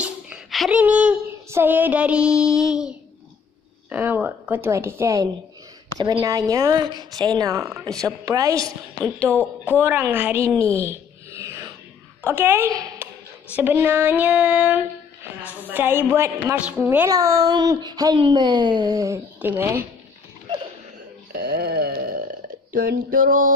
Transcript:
Hari ni saya dari Kota Warisan. Sebenarnya saya nak surprise untuk korang hari ni. Okey? Sebenarnya saya buat marshmallow helmet. Tengok eh. Tuan.